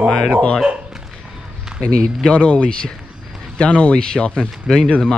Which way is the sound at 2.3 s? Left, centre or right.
Left.